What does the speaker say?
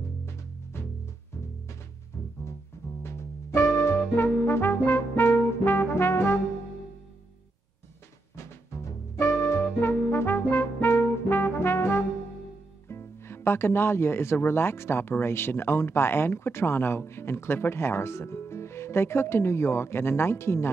Bacchanalia is a relaxed operation owned by Ann Quatrano and Clifford Harrison. They cooked in New York and in 1990.